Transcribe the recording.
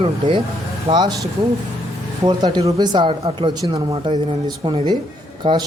ఉంటే లాస్ట్కు 430 రూపీస్ అట్లా వచ్చిందనమాట. ఇది నేను తీసుకునేది కాస్ట్.